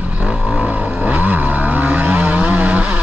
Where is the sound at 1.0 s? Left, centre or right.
Right.